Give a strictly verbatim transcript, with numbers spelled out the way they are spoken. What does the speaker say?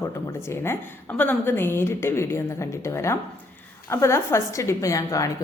സപ്പോർട്ടും കൂടെ ചെയ്യണേ. അപ്പോൾ നമുക്ക് നേരിട്ട് വീഡിയോ ഒന്ന് കണ്ടിട്ട് വരാം. അപ്പോൾ അതാ ഫസ്റ്റ് ടിപ്പ് ഞാൻ കാണിക്കുന്നത്.